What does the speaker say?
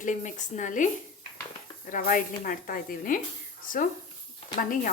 ಇಡ್ಲಿ ಮಿಕ್ಸ್ನಲ್ಲಿ ರವಾ ಇಡ್ಲಿ ಮಾಡ್ತಾಯಿದ್ದೀನಿ. ಸೊ ಬನ್ನಿ.